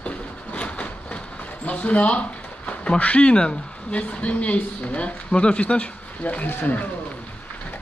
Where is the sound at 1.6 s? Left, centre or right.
Left.